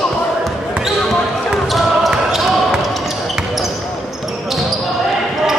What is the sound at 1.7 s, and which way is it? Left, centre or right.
Basketball bounce, centre.